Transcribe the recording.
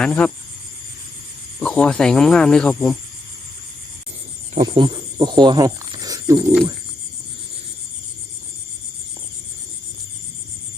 านครับ ปลาคอใส่งามๆเลยครับผม ครับผมปลาคอเฮา ดู